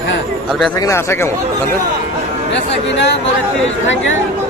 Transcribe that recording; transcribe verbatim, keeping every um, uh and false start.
হ্যাঁ। আর বেচা কিনা আসা কেমন আপনাদের? বেচা কিনা মানে তিরিশ ভাঙে।